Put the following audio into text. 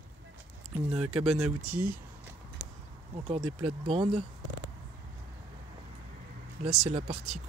Une cabane à outils, encore des plates-bandes. Là, c'est la partie